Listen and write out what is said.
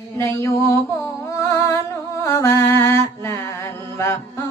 ในอยู่บ่นอว่านั่นว่าเฮ